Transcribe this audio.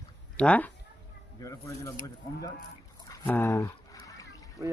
হ্যাঁ হ্যাঁ।